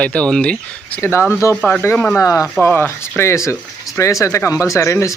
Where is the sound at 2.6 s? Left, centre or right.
Left.